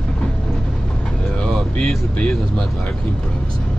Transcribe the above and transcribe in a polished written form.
Ja, ein bisschen besser das Material kommt raus.